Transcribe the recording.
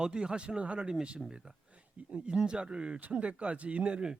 어디 하시는 하나님이십니다. 인자를 천대까지 인애를.